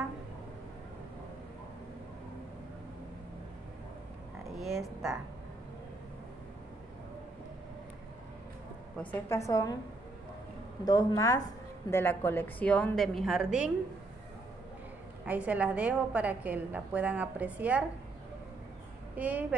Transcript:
Ahí está. Pues estas son dos más de la colección de mi jardín. Ahí se las dejo para que la puedan apreciar. Y